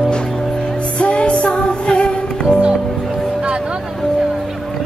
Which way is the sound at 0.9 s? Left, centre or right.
Left.